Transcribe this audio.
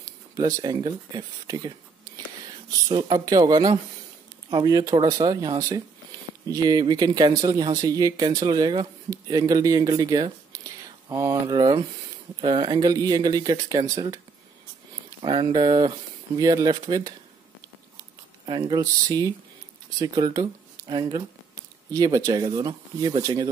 plus angle F, ठीक है। सो अब क्या होगा ना, अब ये थोड़ा सा यहाँ से ये we can cancel, यहाँ से ये कैंसिल हो जाएगा, angle D angle D गया और angle E angle E gets cancelled and we are left with angle C is equal to angle, ये बचेगा दोनों, ये बचेंगे।